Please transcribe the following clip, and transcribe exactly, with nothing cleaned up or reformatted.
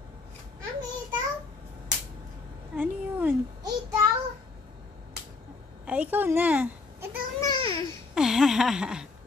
Mami, ito. Ano yun? Ito. Ay, ikaw na. Ito na.